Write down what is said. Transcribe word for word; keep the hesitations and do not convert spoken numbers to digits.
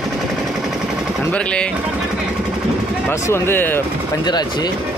நண்பர்களே, பஸ் வந்து பஞ்சராச்சு.